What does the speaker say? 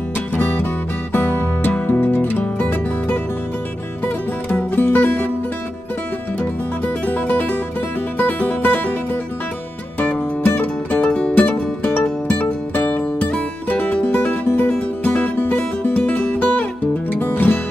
(no speech)